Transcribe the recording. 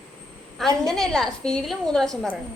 അങ്ങനെയല്ല, സ്പീഡിൽ മൂന്ന് പ്രാവശ്യം പറയണം.